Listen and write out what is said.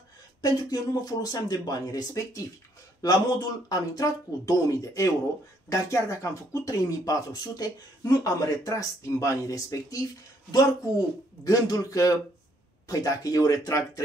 Pentru că eu nu mă foloseam de banii respectivi. La modul, am intrat cu 2000 de euro, dar chiar dacă am făcut 3400, nu am retras din banii respectivi, doar cu gândul că, păi dacă eu retrag